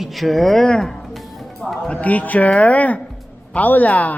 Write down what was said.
Teacher. Teacher Paula.